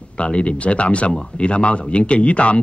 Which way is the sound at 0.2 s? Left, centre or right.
Left.